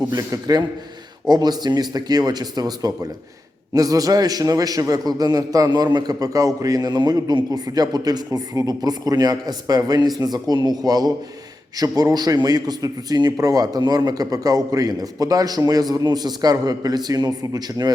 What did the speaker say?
Республіки Крим, області, міста Києва чи Севастополя. Незважаючи на вище викладене та норми КПК України, на мою думку, суддя Путильського суду Проскурняк СП виніс незаконну ухвалу, що порушує мої конституційні права та норми КПК України. В подальшому я звернувся з скаргою апеляційного суду Чернівецької.